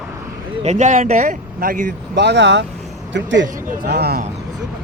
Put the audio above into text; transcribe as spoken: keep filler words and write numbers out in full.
Enjoy అంటే నాకు ఇది బాగా తృప్తి. ఆ.